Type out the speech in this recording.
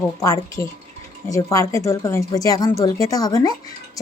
পার্কে, যে পার্কে দোল খাবে, বলছে এখন দোল খেতে হবে না।